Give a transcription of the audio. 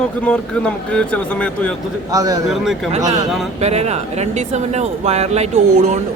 നോക്കുന്നവർക്ക് നമുക്ക് ചില സമയത്ത് ഉയർന്നു നിൽക്കാൻ പറ്റും. അതാണ്. പെരേര 2 ദിവസം മുന്നേ വൈറലായിട്ട് ഓടുകൊണ്ട്.